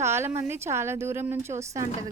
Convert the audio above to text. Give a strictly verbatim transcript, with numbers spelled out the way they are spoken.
చాలా మంది చాలా దూరం నుంచి వస్తూ ఉంటారు.